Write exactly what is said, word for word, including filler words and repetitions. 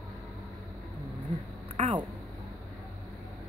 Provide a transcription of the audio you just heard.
Ow.